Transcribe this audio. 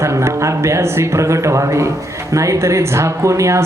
अभ्यासी प्रगट व्हावे, नाहीतरी झाकून या.